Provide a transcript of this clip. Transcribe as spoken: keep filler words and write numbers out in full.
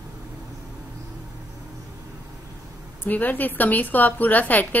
Viewers, इस कमीज़ को आप पूरा सेट।